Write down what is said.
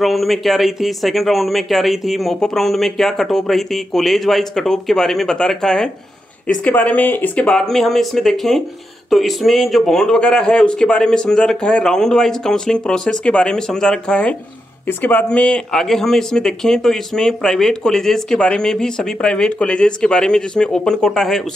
Round में क्या रही थी, सेकंड राउंड में क्या रही थी, mop up round में क्या कट ऑफ रही थी, college wise cut off के बारे में बता रखा है। इसके बारे में इसके बाद में हम इसमें देखें तो इसमें जो बॉन्ड वगैरह है उसके बारे में समझा रखा है, round wise counselling process के बारे में समझा रखा है। इसके बाद में आगे हम इसमें देखें तो इसमें प्राइवेट कॉलेजेस के बारे में भी, सभी प्राइवेट कॉलेजेस के बारे में जिसमें ओपन कोटा है।